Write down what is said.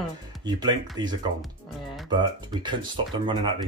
You blink, these are gone. Yeah. But we couldn't stop them running out.